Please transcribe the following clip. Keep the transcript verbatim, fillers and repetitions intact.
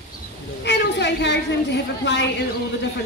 And also encourage them to have a play in all the different